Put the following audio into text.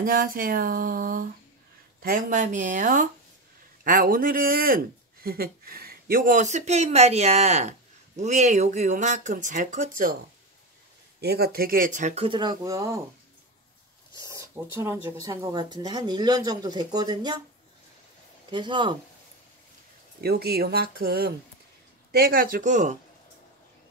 안녕하세요. 다육맘이에요. 아, 오늘은 요거 스페인 마리아 위에 여기 요만큼 잘 컸죠? 얘가 되게 잘 크더라고요. 5,000원 주고 산 것 같은데 한 1년 정도 됐거든요. 그래서 여기 요만큼 떼가지고.